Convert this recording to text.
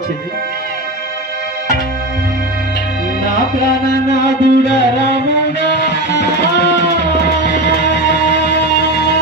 నా ప్రాణనాథుడా రాముడా.